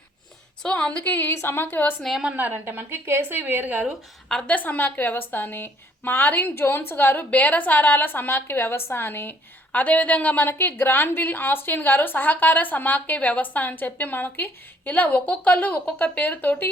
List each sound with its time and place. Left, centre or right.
0.6 s a woman's voice: centre
1.4 s a woman's voice: left
2.3 s a woman's voice: right
4.4 s a woman's voice: left
9.7 s a woman's voice: left